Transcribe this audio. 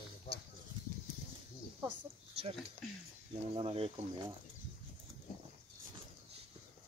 Posso? Certo. Viene la che con me.